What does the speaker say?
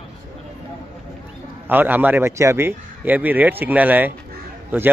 और हमारे बच्चे अभी, ये भी रेड सिग्नल है, तो जब।